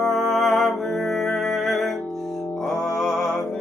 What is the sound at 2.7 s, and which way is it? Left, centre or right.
Mantra, centre.